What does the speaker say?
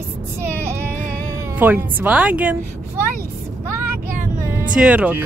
Volkswagen. Volkswagen. T-Roc.